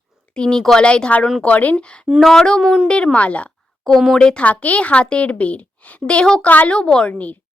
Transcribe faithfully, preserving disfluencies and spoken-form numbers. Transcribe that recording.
তিনি গলায় ধারণ করেন নরমুণ্ডের মালা, কোমরে থাকে হাতের বেড়, দেহ কালো বর্ণের।